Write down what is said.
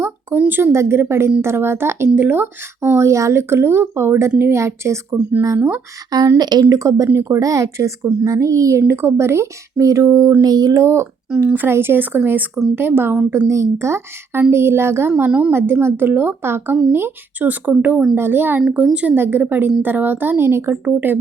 కొంచెం దగ్గర పడిన తర్వాత ఇందులో యాలకులు పౌడర్ని యాడ్ చేసుకుంటున్నాను. అండ్ ఎండు కొబ్బరిని కూడా యాడ్ చేసుకుంటున్నాను. ఈ ఎండు కొబ్బరి మీరు నెయ్యిలో ఫ్రై చేసుకుని వేసుకుంటే బాగుంటుంది ఇంకా. అండ్ ఇలాగా మనం మధ్య మధ్యలో పాకంని చూసుకుంటూ ఉండాలి. అండ్ కొంచెం దగ్గర పడిన తర్వాత నేను ఇక్కడ 2.